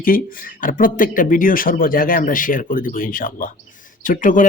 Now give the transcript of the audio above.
আর প্রত্যেকটা ভিডিও সর্ব জায়গায় আমরা শেয়ার করে দেবো ইনশাআল্লাহ। ছোট্ট করে।